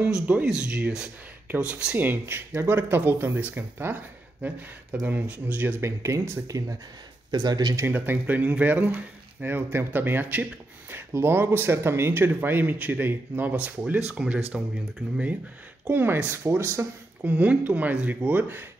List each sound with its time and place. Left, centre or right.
0.5 s speech: centre
2.0 s speech: right
7.2 s speech: right
7.8 s speech: right
15.9 s speech: right
17.2 s speech: right